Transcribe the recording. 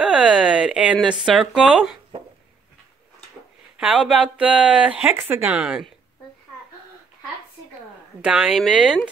Good. And the circle? How about the hexagon? Hexagon. Diamond.